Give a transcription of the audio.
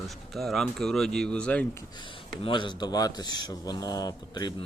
Та рамки вроді і вузенькі, і може здаватись, що воно потрібно.